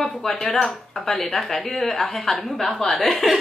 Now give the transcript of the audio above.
ဖိခွါတဲဝဲဒၣ် အပၢ်လဲၤတၢ်ဃးဒ်အဟဲဟးတမုာ်ဘၣ်ဃီဒီး